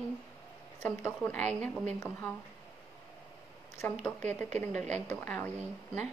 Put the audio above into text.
សុំទោសខ្លួនឯងណាបើមានកំហុសសុំទោសគេទៅគេនឹងលើកលែងទោសឲ្យឯងណា។